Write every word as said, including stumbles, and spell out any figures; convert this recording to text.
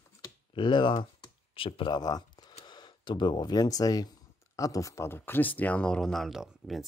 Lewa czy prawa? Tu było więcej, a tu wpadł Cristiano Ronaldo, więc